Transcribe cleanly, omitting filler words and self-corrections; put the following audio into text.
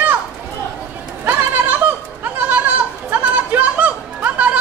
Darah-darahmu menggelora, semangat juangmu membara.